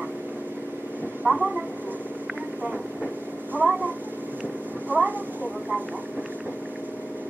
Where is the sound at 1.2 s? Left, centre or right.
Right.